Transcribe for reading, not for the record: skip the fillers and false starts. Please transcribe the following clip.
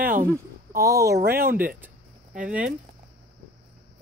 All around it. And then.